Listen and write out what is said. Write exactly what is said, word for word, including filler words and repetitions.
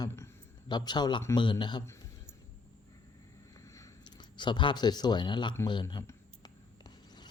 รับเช่าหลักหมื่นนะครับ สภาพสวยๆนะหลักหมื่นครับ